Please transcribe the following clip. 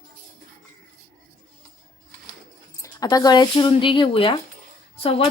आता गळ्याची रुंदी घेऊया. 2.25.